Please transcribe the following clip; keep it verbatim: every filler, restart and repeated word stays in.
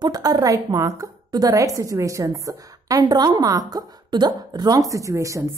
Put a right mark to the right situations and wrong mark to the wrong situations.